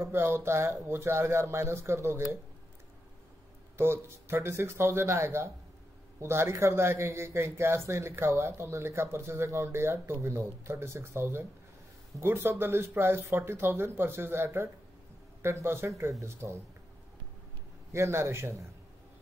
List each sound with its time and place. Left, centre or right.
0.0 s a man's voice: right
3.7 s a man's voice: right
16.0 s a man's voice: right
17.9 s a man's voice: right